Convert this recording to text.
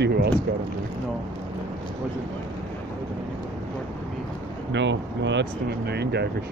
Who else got in there? No, wasn't anybody important to me. No, that's the main guy for sure.